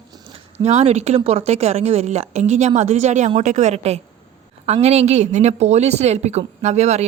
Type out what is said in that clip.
ഞാൻ ഒരിക്കലും പുറത്തേക്ക് ഇറങ്ങി വരില്ല. എങ്കിൽ ഞാൻ മതിൽ ചാടി അങ്ങോട്ടേക്ക് വരട്ടെ? അങ്ങനെയെങ്കിൽ നിന്നെ പോലീസിൽ ഏൽപ്പിക്കും, നവ്യ.